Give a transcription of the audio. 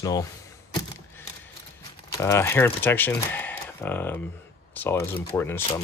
Hearing protection, it's always important, so I'm